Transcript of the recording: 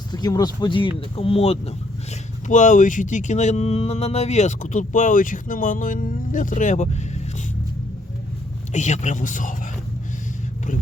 З таким розподільником модним. Плаваючи тільки на навіску. Тут плаваючих нема, ну і не треба. Є примусове.